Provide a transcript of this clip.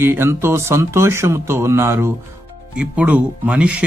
ఎంతో సంతోషముతో ఉన్నారు. ఇప్పుడు మనిషి.